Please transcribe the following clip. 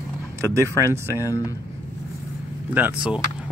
The difference in that. So